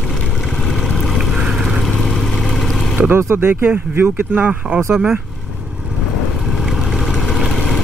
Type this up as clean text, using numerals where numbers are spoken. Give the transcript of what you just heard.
तो दोस्तों देखिए व्यू कितना औसम है।